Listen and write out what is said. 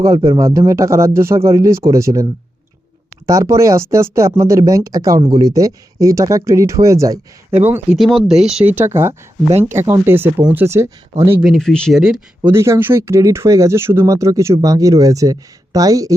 প্রকল্পের মাধ্যমে টাকা রাজ্য সরকার রিলিজ করেছিলেন। তারপরে আস্তে আস্তে আপনাদের ব্যাংক অ্যাকাউন্টগুলিতে এই টাকা ক্রেডিট হয়ে যায় এবং ইতিমধ্যেই সেই টাকা ব্যাংক অ্যাকাউন্টে এসে পৌঁছেছে অনেক বেনিফিশিয়ারির। অধিকাংশই ক্রেডিট হয়ে গেছে, শুধুমাত্র কিছু বাকি রয়েছে। তাই।